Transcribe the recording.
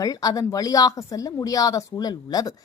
அதன் வழியாக செல்ல முடியாத சூழல் உள்ளது.